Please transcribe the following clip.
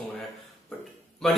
है, बट।